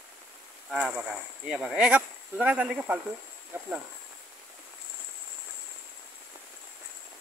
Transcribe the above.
हा बघा, हे बघा. ए गप, तुझं काय चाललंय का फालतू? गप ना.